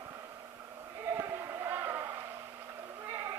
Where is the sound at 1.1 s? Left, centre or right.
Right.